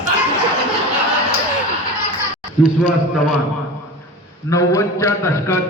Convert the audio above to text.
विश्वास चव्हाण 90च्या दशकात.